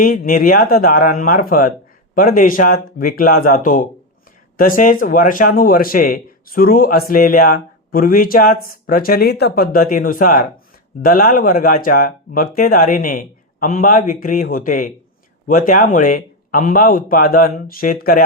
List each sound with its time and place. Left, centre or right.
0.0 s speech: left